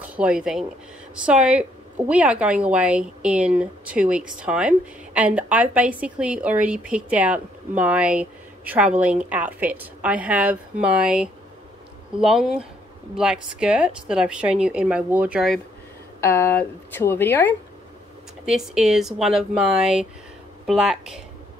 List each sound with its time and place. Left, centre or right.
0.1 s a woman's voice: centre
16.2 s speech: centre
18.4 s a woman's voice: centre